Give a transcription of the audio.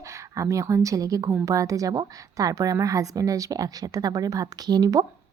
আমি এখন ছেলেকে ঘুম পাড়াতে যাব, তারপরে আমার হাজব্যান্ড আসবে, একসাথে তারপরে ভাত খেয়ে নিব।